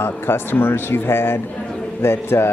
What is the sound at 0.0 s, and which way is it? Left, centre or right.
A man's voice, left.